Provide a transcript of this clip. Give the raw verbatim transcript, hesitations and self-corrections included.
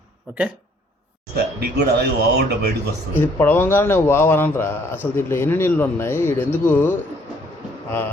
Okay. నీకు కూడా అలాగే వావ్ అంటే బయటకు వస్తుంది. ఇది పొడవంగానే నేను వావ్ అనరా. అసలు దీంట్లో ఎన్ని నీళ్ళు ఉన్నాయి? వీడు ఎందుకు?